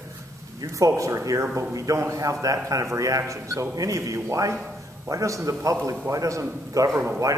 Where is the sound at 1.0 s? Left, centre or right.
Right.